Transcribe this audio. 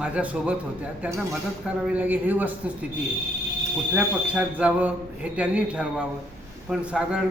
माझ्यासोबत होत्या, त्यांना मदत करावी लागेल, ही वस्तुस्थिती आहे. कुठल्या पक्षात जावं हे त्यांनी ठरवावं, पण साधारण.